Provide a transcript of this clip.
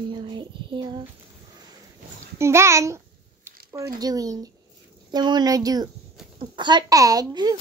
Right here. And then we're gonna do a cut edge.